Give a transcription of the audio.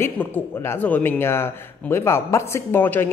Đít một cụ đã rồi mình mới vào bắt xích bo cho anh.